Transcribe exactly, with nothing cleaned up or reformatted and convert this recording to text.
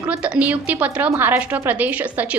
नियुक्तीपत्र महाराष्ट्र प्रदेश सचिव.